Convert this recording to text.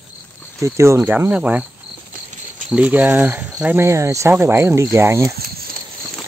Chưa chưa mình rảnh đó các bạn. Mình đi lấy mấy 6 cái bẫy mình đi gà nha.